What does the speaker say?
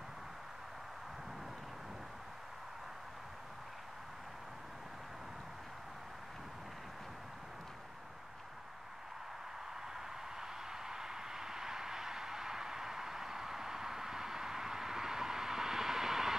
(no speech)